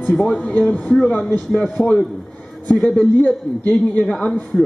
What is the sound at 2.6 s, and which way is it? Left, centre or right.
A man's voice, left.